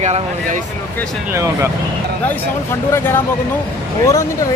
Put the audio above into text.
കയറാൻ പോകുന്നു ഗൈസ്. ലൊക്കേഷനിൽ നോക്കാം. ഗൈസ്, നമ്മൾ ഫണ്ടൂറ കയറാൻ പോകുന്നു. ഓരോന്നിന്റെ.